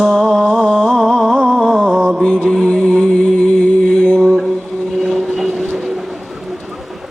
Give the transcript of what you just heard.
Saverin.